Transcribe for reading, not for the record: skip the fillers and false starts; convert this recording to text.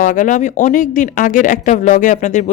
গেল। আমি অনেক দিন আগের একটা ভ্লগে আপনাদের